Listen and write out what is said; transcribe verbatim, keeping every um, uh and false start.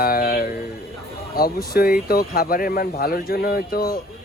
আর অবশ্যই তো খাবারের মান ভালোর জন্যই তো।